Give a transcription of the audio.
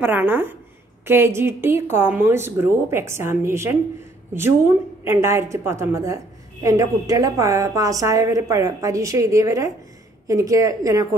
പേപ്പറാണ് KGT commerce group examination June 2019. എന്റെ കുട്ടികൾ പാസ്സായവർ, പരീക്ഷ എഴുതിയവർ എനിക്ക് ഇങ്ങനെ.